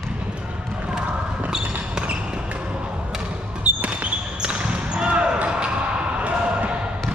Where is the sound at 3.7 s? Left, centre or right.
Right.